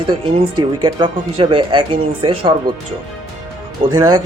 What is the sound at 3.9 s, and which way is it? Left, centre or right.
Speech, centre.